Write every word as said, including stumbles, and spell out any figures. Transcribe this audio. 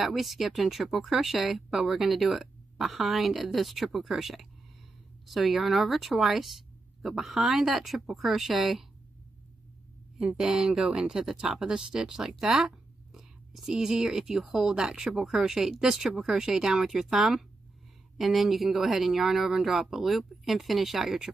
That we skipped in triple crochet, but we're going to do it behind this triple crochet. So yarn over twice, go behind that triple crochet, and then go into the top of the stitch like that. It's easier if you hold that triple crochet, this triple crochet down with your thumb, and then you can go ahead and yarn over and draw up a loop and finish out your triple.